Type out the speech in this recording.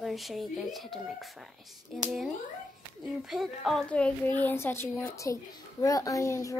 I'm going to show you guys how to make fries. And then you put all the ingredients that you want. Take real onions,